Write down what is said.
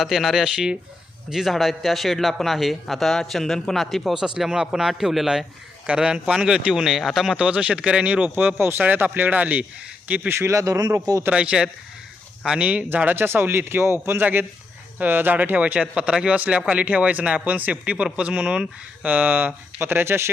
येणारी अशी जी झाडं आहेत त्या शेडला आपण आहे. आता चंदन पण अति पाऊस असल्यामुळं आपण आत ठेवलेला आहे, कारण पानगळती होऊ नये. आता महत्त्वाचं, शेतकऱ्यांनी रोपं पावसाळ्यात आपल्याकडे आली की पिशवीला धरून रोपं उतरायची आहेत आणि झाडाच्या सावलीत किंवा ओपन जागेत झाडं ठेवायची आहेत. पत्रा किंवा स्लॅब खाली ठेवायचं नाही. आपण सेफ्टी पर्पज म्हणून पत्र्याच्या.